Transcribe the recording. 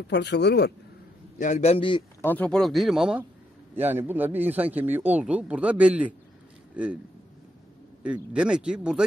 Parçaları var. Yani ben bir antropolog değilim ama yani bunlar bir insan kemiği olduğu burada belli. Demek ki burada